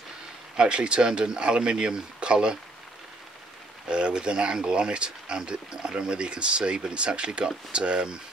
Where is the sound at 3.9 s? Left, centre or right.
Right.